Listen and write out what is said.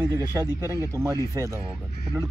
जगह शादी करेंगे तो माली फ़ायदा होगा। तो फिर।